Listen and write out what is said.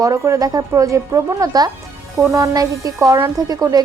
বড় করে দেখার যে প্রবণতা, কোনো অন্যায়কে একটি কর্নার থেকে কোনো।